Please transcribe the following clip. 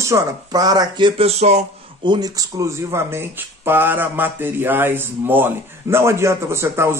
Funciona para quê, pessoal? Única e exclusivamente para materiais mole. Não adianta você estar usando.